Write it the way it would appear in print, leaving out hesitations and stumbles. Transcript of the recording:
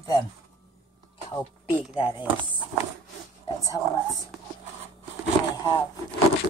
Them. How big that is. That's how much I have.